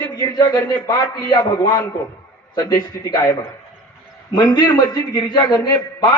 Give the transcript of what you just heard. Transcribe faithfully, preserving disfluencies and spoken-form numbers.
गिरजाघर ने बांट लिया भगवान को. सध्याची स्थिती काय आहे बघा. मंदिर, मस्जिद, गिरजाघर ने.